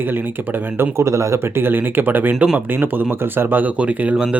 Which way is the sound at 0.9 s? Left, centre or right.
Right.